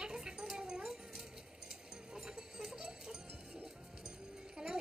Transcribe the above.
Terus aku gulung-gulung. Terus aku masukin ke sini. Karena.